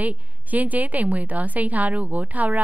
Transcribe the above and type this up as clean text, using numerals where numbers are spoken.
ယဉ်ကျေးသိမ်မွေ့သောစိတ်ထားတို့ကို ထာဝရ